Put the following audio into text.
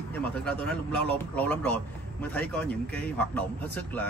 Nhưng mà thực ra tôi nói lâu lâu, lâu lắm rồi mới thấy có những cái hoạt động hết sức là.